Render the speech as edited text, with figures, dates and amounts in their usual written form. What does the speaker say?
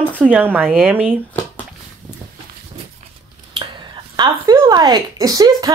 To Yung Miami, I feel like she's kind